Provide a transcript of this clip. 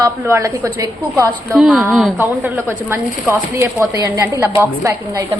షాపుల వాళ్ళకి కొంచెం ఎక్కువ కాస్ట్ లో, కౌంటర్ లో కొంచెం మంచి కాస్ట్లీ అయిపోతాయండి అంటే ఇలా box packing item.